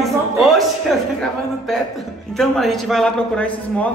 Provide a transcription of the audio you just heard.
Oxe, eu tô gravando no teto. Então, mano, a gente vai lá procurar esses móveis.